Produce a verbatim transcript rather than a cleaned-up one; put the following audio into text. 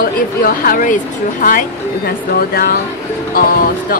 If your heart rate is too high, you can slow down or stop.